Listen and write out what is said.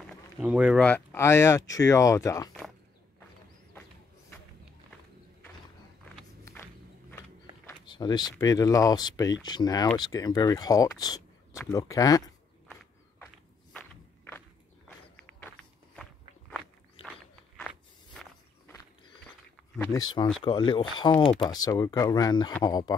And we're at Ayia Triada. So this will be the last beach now. It's getting very hot to look at. And this one's got a little harbour, so we'll go around the harbour.